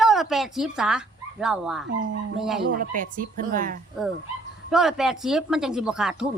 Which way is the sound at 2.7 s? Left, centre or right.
Right.